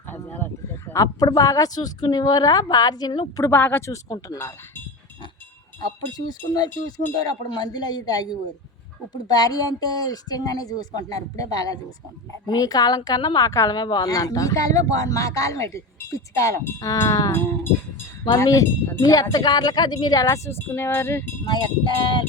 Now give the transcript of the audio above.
అప్పుడు బాగా చూసుకునేవారా భార్యలను, ఇప్పుడు బాగా చూసుకుంటున్నారా? అప్పుడు చూసుకున్న వాళ్ళు చూసుకుంటారు. అప్పుడు మందులు అవి తాగేవారు. ఇప్పుడు భార్య అంటే ఇష్టంగానే చూసుకుంటున్నారు. ఇప్పుడే బాగా చూసుకుంటున్నారు. మీ కాలం కన్నా మా కాలమే బాగుందంట. మీ కాలమే బాగుంది, మా కాలం ఏంటి పిచ్చి కాలం. మరి మీ అత్తగారులకు అది మీరు ఎలా చూసుకునేవారు? మా అత్త.